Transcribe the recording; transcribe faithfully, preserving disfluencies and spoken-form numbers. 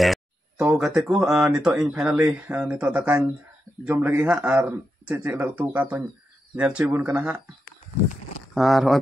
तो गाते को नितो इन फाइनली नितो दाकाᱧ जम लगी हाँ और चेक चेक ले उतु का तो नेल चोय बुन कना हाँ। और।